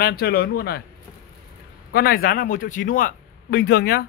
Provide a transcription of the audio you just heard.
Em chơi lớn luôn này. Con này giá là 1,9 triệu đúng không ạ? Bình thường nhá.